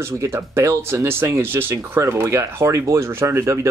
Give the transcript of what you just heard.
We get the belts, and this thing is just incredible. We got Hardy Boys Return to